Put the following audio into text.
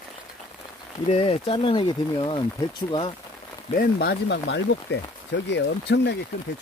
이래 잘라내게 되면 배추가 맨 마지막 말복대 저기에 엄청나게 큰 배추.